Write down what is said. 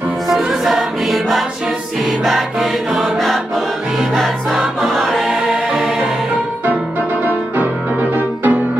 Scusami, but you see, back in old Napoli, that's amore.